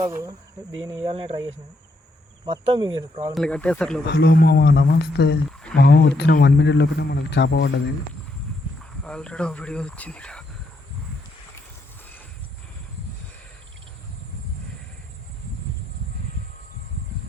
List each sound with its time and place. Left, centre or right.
0.0 s cricket: centre
1.0 s speech: right
3.3 s speech: centre
4.0 s speech: left
9.0 s speech: centre